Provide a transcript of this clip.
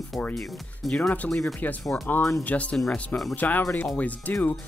for you. You don't have to leave your PS4 on, just in rest mode, which I already always do.